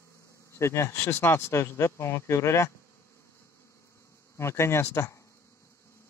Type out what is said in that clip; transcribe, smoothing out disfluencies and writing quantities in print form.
Сегодня 16 уже, да, по-моему, февраля. Наконец-то.